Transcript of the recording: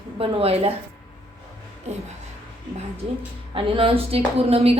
बनवायला. हे बघा भाजी आणि नॉनस्टिक पूर्ण मी.